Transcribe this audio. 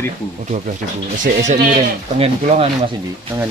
Oh, 12.000. Esek-esek miring. Tengen kula nganu, Mas Indi. Tengen.